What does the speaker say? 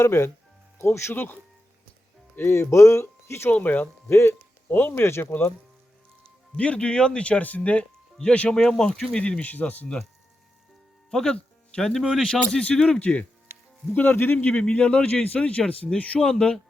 Vermeyen, komşuluk bağı hiç olmayan ve olmayacak olan bir dünyanın içerisinde yaşamaya mahkum edilmişiz aslında. Fakat kendimi öyle şanslı hissediyorum ki bu kadar dediğim gibi milyarlarca insan içerisinde şu anda.